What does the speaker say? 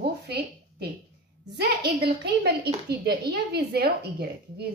في t زائد القيمة الابتدائية V 0 y، V.